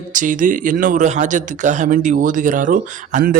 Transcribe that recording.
செய்து என்ன ஒரு ஹாஜத்துக்காக வேண்டி ஓதுகிறாரோ அந்த